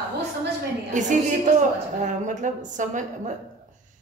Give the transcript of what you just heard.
वो समझ में नहीं आता। इसीलिए तो मतलब समझ।